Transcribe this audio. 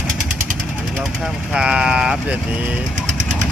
รอบค่ำครับเดี๋ยวนี้